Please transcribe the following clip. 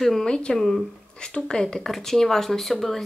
Этим штукой этой, короче, неважно, все было.